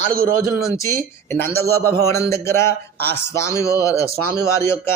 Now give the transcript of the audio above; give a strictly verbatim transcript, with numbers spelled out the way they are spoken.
నాలుగు రోజుల నుంచి నందగోప భవనం దగ్గర ఆ స్వామి స్వామివారి యొక్క.